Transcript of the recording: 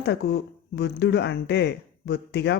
బుద్ధుడు అంటే బొత్తిగా.